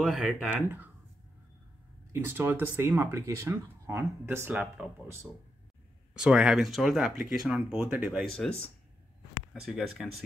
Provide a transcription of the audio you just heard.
Go ahead and install the same application on this laptop also. So I have installed the application on both the devices, as you guys can see.